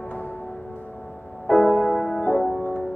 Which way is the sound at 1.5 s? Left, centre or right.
Centre.